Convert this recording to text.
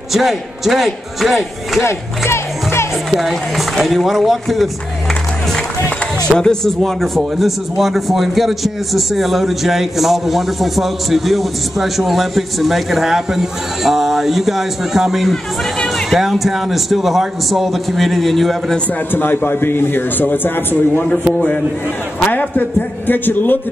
Jake, Jake, Jake, Jake. Okay, and you want to walk through this. Well, this is wonderful, and this is wonderful, and get a chance to say hello to Jake and all the wonderful folks who deal with the Special Olympics and make it happen. You guys for coming. Downtown is still the heart and soul of the community, and you evidenced that tonight by being here. So it's absolutely wonderful, and I have to get you to look at